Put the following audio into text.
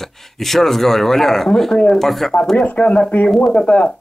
Еще раз говорю, Валера. В смысле, пока... Обрезка на перевод это...